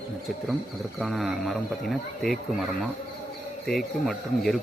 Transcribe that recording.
நட்சத்திரம். அதற்கான மரம் பார்த்திங்கன்னா தேக்கு மரமாக, தேக்கு மற்றும்.